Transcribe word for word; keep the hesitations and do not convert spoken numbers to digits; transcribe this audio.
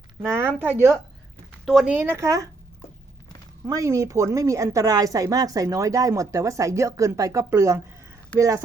น้ำถ้าเยอะ ตัวนี้นะคะ ไม่มีผลไม่มีอันตรายใส่มากใส่น้อยได้หมด แต่ว่าใส่เยอะเกินไปก็เปลือง เวลา